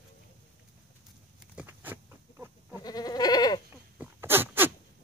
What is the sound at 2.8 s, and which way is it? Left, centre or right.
Goat, centre.